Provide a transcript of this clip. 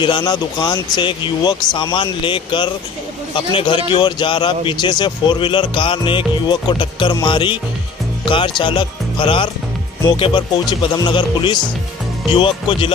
किराना दुकान से एक युवक सामान लेकर अपने घर की ओर जा रहा, पीछे से four wheeler car ने एक युवक को टक्कर मारी, कार चालक फरार। मौके पर पहुंची पदमनगर पुलिस, युवक को जिला।